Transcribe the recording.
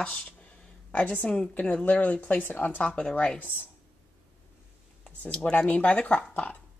I just am going to literally place it on top of the rice. This is what I mean by the crock pot.